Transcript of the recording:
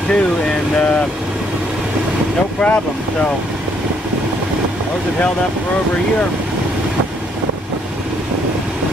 Too, and no problem. So those have held up for over a year.